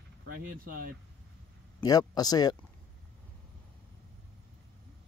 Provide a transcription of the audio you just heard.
Right hand side. Yep, I see it.